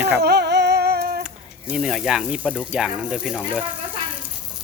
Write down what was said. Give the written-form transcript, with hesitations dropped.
ครับ มีเนื้อย่าง มีปลาดุกย่างนำเด้อพี่น้องเด้อ